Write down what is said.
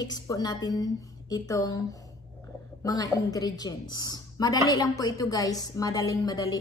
Mix po natin itong mga ingredients. Madali lang po ito guys. Madaling madali.